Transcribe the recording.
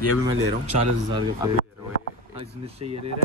ये भी मैं ले रहा हूँ। 40,000 का। अभी ले रहा हूँ। आज निश्चय ये ले रहा है।